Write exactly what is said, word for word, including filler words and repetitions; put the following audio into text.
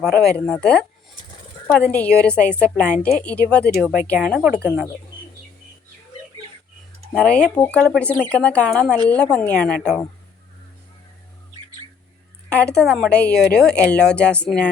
വരുന്നത്. അപ്പോൾ അതിന്റെ ഈ ഒരു സൈസ് പ്ലാന്റ് ഇരുപത് രൂപയ്ക്കാണ് കൊടുക്കുന്നത്. നിറയെ പൂക്കൾ പിടിച്ച് നിൽക്കുന്ന കാണാൻ നല്ല ഭംഗിയാണ് കേട്ടോ. അടുത്ത നമ്മുടെ ഈ ഒരു യെല്ലോ ജാസ്മിനാണ്.